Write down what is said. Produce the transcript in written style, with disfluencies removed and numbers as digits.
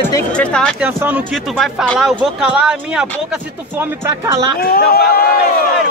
Tem que prestar atenção no que tu vai falar. Eu vou calar a minha boca se tu for me pra calar. É um bagulho meio sério.